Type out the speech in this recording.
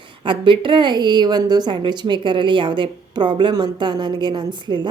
ಅದು ಬಿಟ್ಟರೆ ಈ ಒಂದು ಸ್ಯಾಂಡ್ವಿಚ್ ಮೇಕರಲ್ಲಿ ಯಾವುದೇ ಪ್ರಾಬ್ಲಮ್ ಅಂತ ನನಗೇನು ಅನಿಸ್ಲಿಲ್ಲ.